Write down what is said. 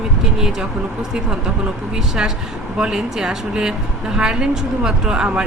নিয়ে যখন উপস্থিত হন তখন অপু বিশ্বাস বলেন যে আসলে হারলেন শুধুমাত্র আমার।